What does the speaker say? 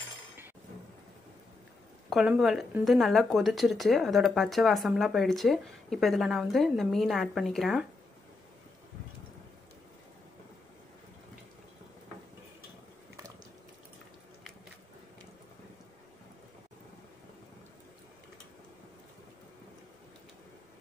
குழம்பு வந்து நல்லா கொதிச்சிருச்சு, அதோட பச்சை வாசம்லாம் போயிடுச்சு. இப்போ இதில் நான் வந்து இந்த மீனை ஆட் பண்ணிக்கிறேன்.